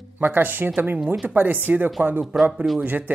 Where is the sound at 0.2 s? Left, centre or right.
Right.